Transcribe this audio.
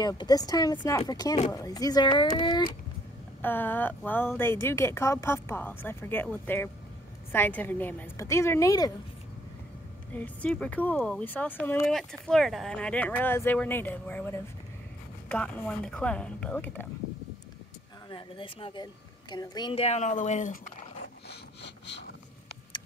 But this time it's not for canna lilies. These are, well, they do get called puffballs. I forget what their scientific name is, but these are native. They're super cool. We saw some when we went to Florida, and I didn't realize they were native, where I would have gotten one to clone, but look at them. I don't know, do they smell good? I'm gonna lean down all the way to the floor.